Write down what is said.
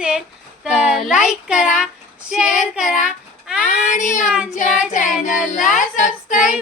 तर लाईक करा, शेअर करा आणि आमच्या चॅनलला सबस्क्राईब.